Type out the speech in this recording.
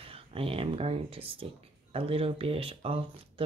I am going to stick a little bit of the